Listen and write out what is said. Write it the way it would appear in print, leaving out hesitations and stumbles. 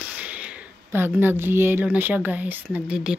Pag nag-yellow na siya guys, nagdi-deep.